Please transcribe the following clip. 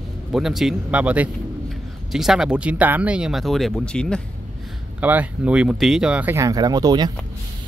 490 bao vào tên. Chính xác là 498 đấy, nhưng mà thôi để 49 thôi. Các bác ơi, lùi một tí cho khách hàng khả năng ô tô nhé.